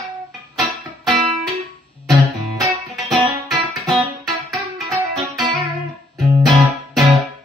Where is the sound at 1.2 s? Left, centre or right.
Left.